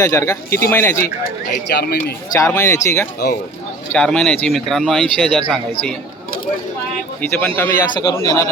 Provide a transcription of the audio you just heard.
हजार का? किती महिन्याची? 4 महिने. 4 महिन्याची का? हो. 4 महिन्याची मित्रांनो, 80,000 सांगायची. हिचे पण कमी जास्त करून घेणार.